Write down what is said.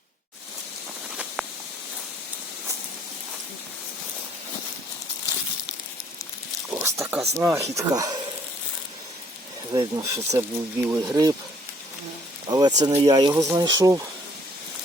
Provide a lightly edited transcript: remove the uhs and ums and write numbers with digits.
Ось така знахідка. Видно, що це був білий гриб. Але це не я його знайшов.